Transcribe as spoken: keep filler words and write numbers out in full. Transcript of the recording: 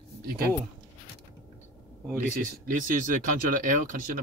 You can. Oh. Oh, this, this is this is a control air conditioner.